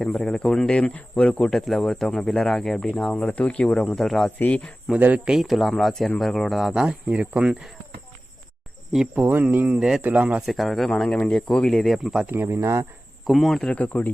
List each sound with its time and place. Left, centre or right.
0.0 s speech: centre
0.9 s speech: left
1.5 s speech: centre
3.2 s speech: left
3.8 s speech: centre
4.4 s speech: left
4.9 s speech: right
5.4 s speech: centre
6.7 s speech: centre
9.1 s speech: right
10.4 s speech: centre
12.5 s speech: right
13.2 s speech: centre
13.7 s speech: left